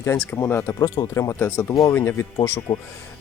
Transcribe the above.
Радянська монета, просто отримати задоволення від пошуку.